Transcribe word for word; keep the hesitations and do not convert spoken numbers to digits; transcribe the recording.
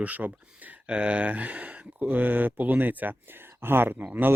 Щоб е, к- е, полуниця гарно.